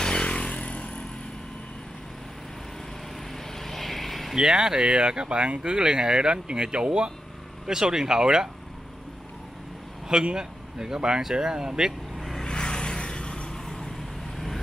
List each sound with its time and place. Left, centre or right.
0.0 s motorcycle: left
3.5 s vehicle: centre
4.4 s speech: centre
10.2 s speech: centre
12.2 s vehicle: centre
12.4 s vehicle: left
13.7 s vehicle: centre